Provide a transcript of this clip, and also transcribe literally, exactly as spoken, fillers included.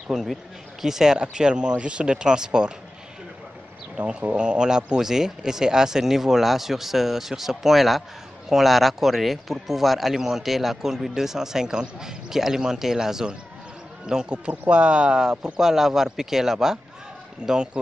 Conduite qui sert actuellement juste de transport. Donc on, on l'a posé et c'est à ce niveau-là, sur ce, sur ce point-là, qu'on l'a raccordé pour pouvoir alimenter la conduite deux cent cinquante qui alimentait la zone. Donc pourquoi, pourquoi l'avoir piqué là-bas? Donc.